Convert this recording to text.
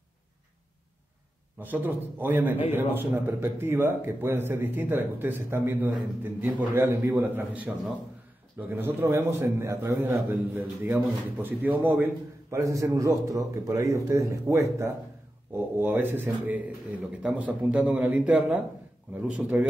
Nosotros obviamente tenemos una perspectiva que puede ser distinta a la que ustedes están viendo en tiempo real, en vivo, la transmisión, ¿no? Lo que nosotros vemos a través digamos, del dispositivo móvil parece ser un rostro que por ahí a ustedes les cuesta, o a veces lo que estamos apuntando con la linterna, con la luz ultravioleta.